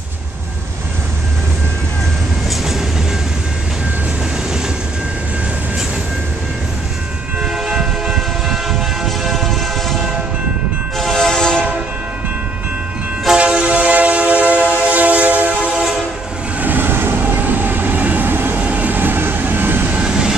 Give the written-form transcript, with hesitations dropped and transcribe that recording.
(no speech)